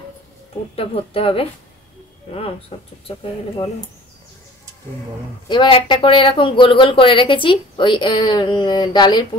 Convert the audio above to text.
পুরটা ভরতে হবে। সব চুপচাপ হয়ে গেলে বলো। এবার একটা করে এরকম গোল গোল করে রেখেছি ওই ডালের।